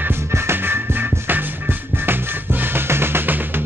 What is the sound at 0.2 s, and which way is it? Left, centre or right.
Music, right.